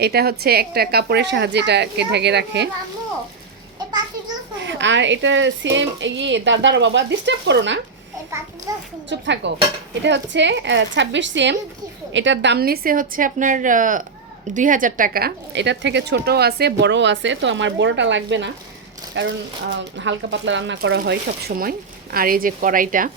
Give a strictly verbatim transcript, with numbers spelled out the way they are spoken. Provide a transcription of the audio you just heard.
এটা হচ্ছে একটা কাপড়ের সাহায্যে এটাকে ঢেকে রাখে। আর এটা সেম ইয়ে, দাঁড়াও বাবা, ডিস্টার্ব করো না, চুপ থাকো। এটা হচ্ছে ছাব্বিশ সিএম। এটার দাম নিচে হচ্ছে আপনার দুই হাজার টাকা। এটার থেকে ছোট আছে, বড় আছে, তো আমার বড়টা লাগবে না, কারণ হালকা পাতলা রান্না করা হয় সব সময়। আর এই যে কড়াইটা।